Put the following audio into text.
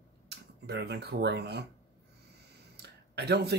Better than Corona. I don't think